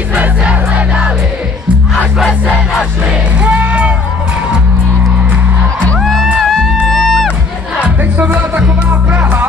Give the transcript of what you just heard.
Jsme se hledali, až jsme se našli. Teď to byla taková Praha.